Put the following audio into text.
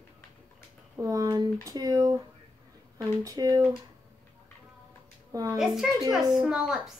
1, 2, 1, 2, 1, This turned to a 2. small.